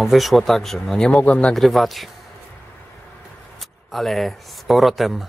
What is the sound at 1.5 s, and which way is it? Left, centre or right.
Speech, centre.